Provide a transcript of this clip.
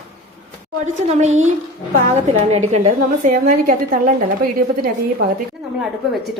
കുഴച്ച് നമ്മൾ ഈ പാകത്തിലാണ് എടുക്കേണ്ടത്. നമ്മൾ സേവനാഴിക്കകത്ത് തള്ളണ്ടല്ലോ. അപ്പോൾ ഇടിയപ്പത്തിനകത്ത് ഈ പാകത്തിൽ നമ്മൾ അടുപ്പ് വെച്ചിട്ടുണ്ട്.